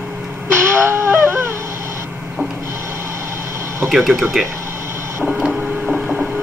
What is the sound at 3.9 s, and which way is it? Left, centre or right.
Speech, centre.